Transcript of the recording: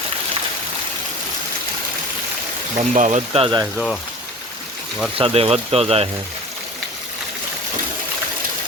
બંબા વધતા જાય, જો વરસાદે વધતો જાય છે.